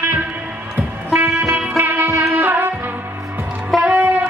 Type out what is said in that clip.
(no speech)